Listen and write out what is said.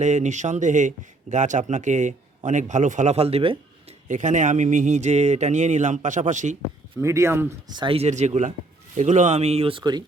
নিঃসন্দেহে গাছ আপনাকে অনেক ভালো ফলাফল দিবে। এখানে আমি মিহি যে এটা নিয়ে নিলাম, পাশাপাশি মিডিয়াম সাইজের যেগুলা, এগুলো আমি ইউজ করি।